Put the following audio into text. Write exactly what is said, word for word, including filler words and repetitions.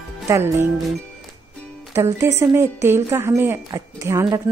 तल लेंगे। तलते समय तेल का हमें ध्यान रखना।